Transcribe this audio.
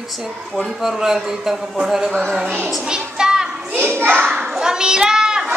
ସେ ପଢ଼ି ପାରୁନାହାନ୍ତି, ତାଙ୍କ ପଢ଼ାରେ ବାଧା ହେଉଛି।